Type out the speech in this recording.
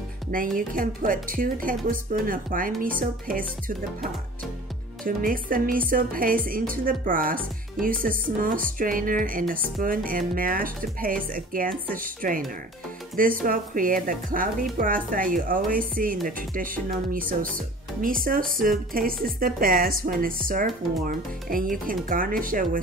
Then you can put 2 tablespoons of white miso paste to the pot. To mix the miso paste into the broth, use a small strainer and a spoon and mash the paste against the strainer. This will create the cloudy broth that you always see in the traditional miso soup. Miso soup tastes the best when it's served warm, and you can garnish it with